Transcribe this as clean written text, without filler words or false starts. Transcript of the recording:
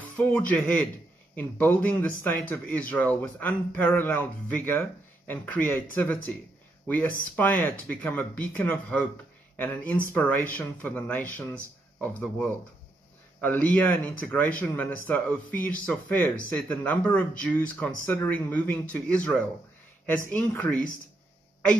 Forge ahead in building the state of Israel with unparalleled vigor and creativity. We aspire to become a beacon of hope and an inspiration for the nations of the world. Aliyah and Integration Minister Ofir Sofer said the number of Jews considering moving to Israel has increased